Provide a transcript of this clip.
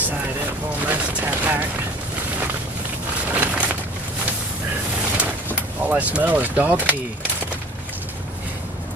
Side it almost tap back. All I smell is dog pee.